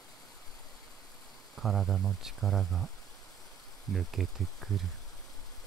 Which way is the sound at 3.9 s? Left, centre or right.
Right.